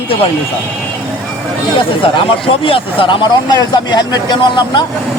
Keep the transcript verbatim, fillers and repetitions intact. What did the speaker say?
আনতে পারিনি স্যার। ঠিক আছে স্যার, আমার সবই আছে স্যার। আমার অন্যায় হয়েছে, আমি হেলমেট কেন আনলাম না?